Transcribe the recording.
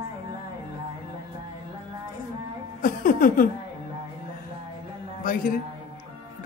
Bhagyashree.